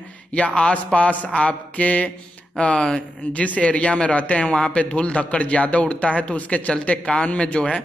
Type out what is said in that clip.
या आसपास आपके जिस एरिया में रहते हैं वहाँ पे धूल धक्कड़ ज़्यादा उड़ता है, तो उसके चलते कान में जो है।